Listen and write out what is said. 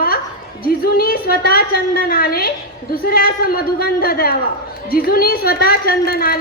जिजूनी स्वतः चंदनाने दुसऱ्यास मधुगंध द्यावा. जिजूनी स्वतः चंदनाने.